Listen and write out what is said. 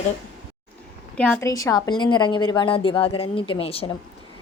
രാത്രി ഷാപ്പിൽ നിന്നിറങ്ങി വരുവാണ് ദിവാകരനും രമേശനും.